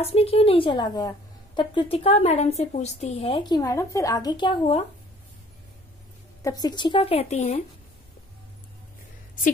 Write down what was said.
में क्यों नहीं चला गया? तब कृतिका मैडम से पूछती है कि मैडम फिर आगे क्या हुआ? तब शिक्षिका कहती हैं।